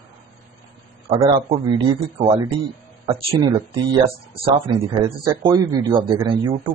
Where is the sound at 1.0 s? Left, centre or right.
Right.